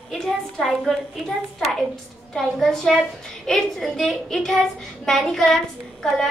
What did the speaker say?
It has triangle shape. It has many colors.